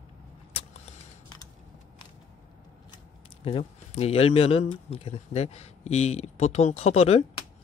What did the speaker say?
그죠? 열면은 이렇게 되는데, 이 보통 커버를